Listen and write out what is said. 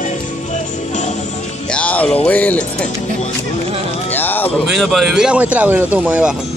Diablo, huele. Diablo. Comiendo para vivir. Mira con el trago y lo toma debajo.